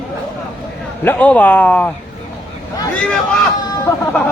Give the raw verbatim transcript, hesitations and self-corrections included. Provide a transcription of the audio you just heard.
လက်အောပါ ဒီပဲကွာ။